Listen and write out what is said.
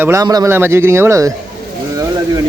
விளாம்பழம் எல்லாம் வச்சு விற்கிறீங்க எவ்வளவு?